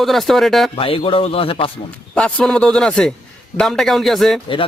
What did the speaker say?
ওজন আসতে পারে এটা? ভাই, এই গোড়ার ওজন আছে 5 মণ। 5 মণ মতো ওজন আছে। দামটা কেমন কি আছে? এটা?